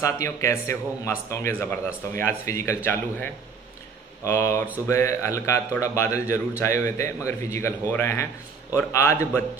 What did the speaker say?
साथियों, कैसे हो? मस्त होंगे, ज़बरदस्त होंगे। आज फिजिकल चालू है और सुबह हल्का थोड़ा बादल जरूर छाए हुए थे, मगर फिजिकल हो रहे हैं। और आज बच्चे।